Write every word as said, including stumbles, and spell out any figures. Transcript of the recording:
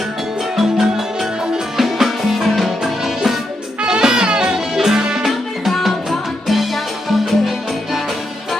น้องเป็นสาวขอนแก่นยังบ่เคยมีใคร